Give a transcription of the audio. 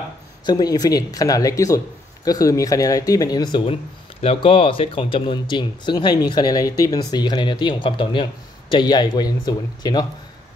ซึ่งเป็น infinite ขนาดเล็กที่สุด ก็คือมี cardinality เป็น n 0แล้วก็เซตของจำนวนจริง ซึ่งให้มี cardinality เป็น c cardinality ของความต่อเนื่องจะใหญ่กว่า n 0โอเคเนาะ